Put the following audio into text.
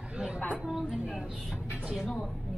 明白。那个杰诺。